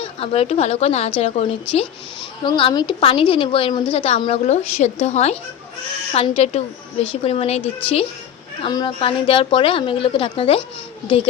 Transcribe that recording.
আবার একটু ভালো করে নাড়াচাড়া করে নিচ্ছি এবং আমি একটু পানি দিয়ে নেবো এর মধ্যে, যাতে আমড়াগুলো সেদ্ধ হয়। পানিটা একটু বেশি পরিমাণেই দিচ্ছি। আমরা পানি দেওয়ার পরে আমি এগুলোকে ঢাকনা দিয়ে ঢেকে।